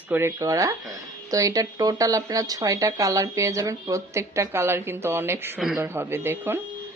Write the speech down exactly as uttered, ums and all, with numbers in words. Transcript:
করে করা। হ্যাঁ। তো এটা টোটাল আপনারা ছয়টা কালার পেয়ে যাবেন, প্রত্যেকটা কালার কিন্তু অনেক সুন্দর হবে। দেখুন।